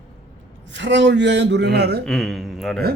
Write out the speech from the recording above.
사랑을 위하여 노래는 알아요? 알아요.